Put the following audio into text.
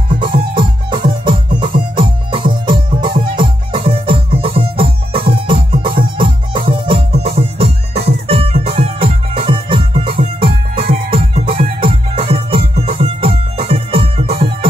(no speech)